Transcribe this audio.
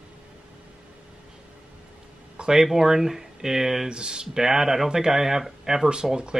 Claiborne is bad. I don't think I have ever sold